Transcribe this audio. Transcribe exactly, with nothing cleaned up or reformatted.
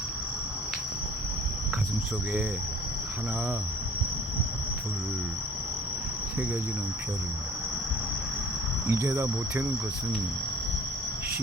가슴속에 하나 둘 새겨지는 별을 이제 다 못하는 것은.